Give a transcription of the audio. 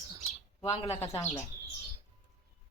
वांगला का चांगला?